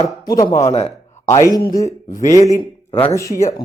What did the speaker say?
அற்புதமான 5 வேலின் ரகசிய.